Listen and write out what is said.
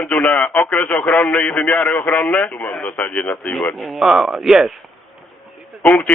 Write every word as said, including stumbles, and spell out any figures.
Na okres ochronny i wymiary ochronne? Tu mam w zasadzie na tej woli. O, jest. Punkt.